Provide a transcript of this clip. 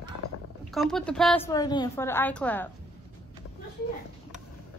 Come put the password in for the iCloud.